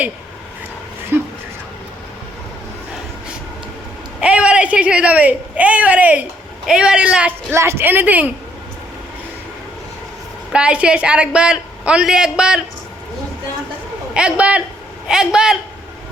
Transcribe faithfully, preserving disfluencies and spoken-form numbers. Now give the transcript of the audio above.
এইবারে শেষ হয়ে যাবে, এইবারে এইবারে last last anything. প্রায় শেষ। আরেকবার, অনলি একবার, একবার, একবার।